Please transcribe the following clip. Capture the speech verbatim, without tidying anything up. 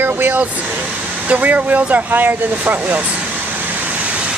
Rear wheels, the rear wheels are higher than the front wheels.